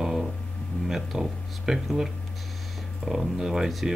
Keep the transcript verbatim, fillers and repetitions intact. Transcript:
Metal Specular. Давайте.